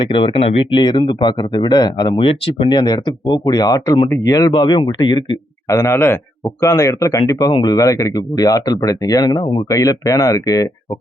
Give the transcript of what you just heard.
கிடைக்கிற வரைக்கும் நான் வீட்டிலேயே இருந்து பார்க்கறத விட அதை முயற்சி பண்ணி அந்த இடத்துக்கு போகக்கூடிய ஆற்றல் மட்டும் இயல்பாகவே உங்கள்கிட்ட இருக்கு. அதனால உட்கார்ந்த இடத்துல கண்டிப்பாக உங்களுக்கு வேலை கிடைக்கக்கூடிய ஆற்றல் படைத்த. ஏனுங்கன்னா உங்க கையில பேனா இருக்கு.